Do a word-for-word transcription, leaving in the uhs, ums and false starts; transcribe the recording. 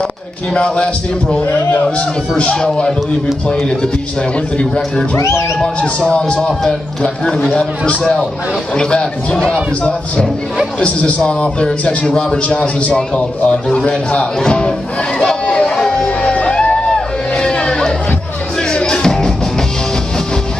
It came out last April, and uh, this is the first show I believe we played at the Beachland with the new record. We're playing a bunch of songs off that record, and we have it for sale in the back. A few copies left, so this is a song off there. It's actually a Robert Johnson song called uh, They're Red Hot.